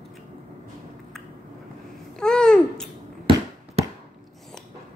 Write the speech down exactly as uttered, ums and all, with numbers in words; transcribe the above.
Mm.